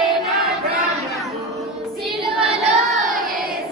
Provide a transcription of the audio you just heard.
సిలువలో.